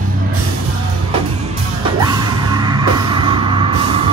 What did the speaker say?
(no speech)